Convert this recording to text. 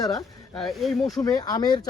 এই মৌসুমে আমের।